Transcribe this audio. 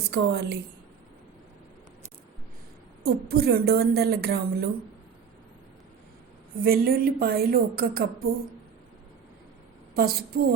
వేసుకోవాలి. ఉప్పు 200 గ్రాములు, వెల్లుల్లిపాయలు 1 కప్పు, పసుపు.